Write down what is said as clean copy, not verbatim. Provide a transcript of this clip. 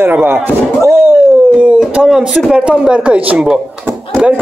Merhaba. Oo, tamam, süper, tam Berkay için bu.